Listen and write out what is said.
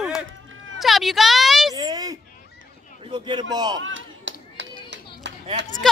Good job, you guys. Hey, we go get a ball. Let's go.